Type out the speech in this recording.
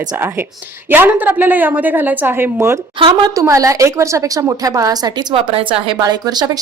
आहे. यानंतर आपल्याला यामध्ये घालायचा आहे मध. हा मध तुम्हाला 1 वर्षापेक्षा मोठ्या बाळासाठीच वापरायचा आहे. बाळ 1 वर्षापेक्षा